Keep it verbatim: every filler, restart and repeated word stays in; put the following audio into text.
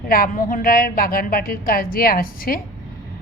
রামমোহন রায়ের বাগান বাটির কাছ দিয়ে আসছে।